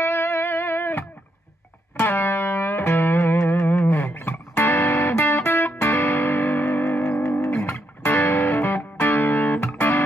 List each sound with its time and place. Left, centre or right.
0.0 s music: left